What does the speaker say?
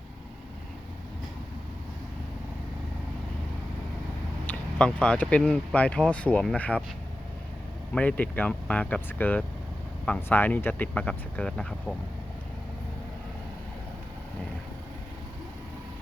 ฝั่งฝาจะเป็นปลายท่อสวมนะครับ ไม่ได้ติดมากับสเกิร์ต ฝั่งซ้ายนี่จะติดมากับสเกิร์ตนะครับผม นี่